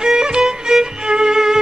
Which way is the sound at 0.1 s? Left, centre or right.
Centre.